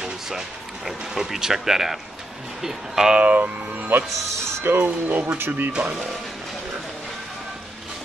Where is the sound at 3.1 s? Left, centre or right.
Right.